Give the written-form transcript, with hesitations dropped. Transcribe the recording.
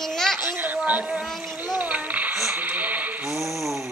You're not in the water anymore. Ooh.